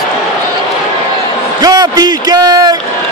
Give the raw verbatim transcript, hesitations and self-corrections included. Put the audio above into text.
Go P K!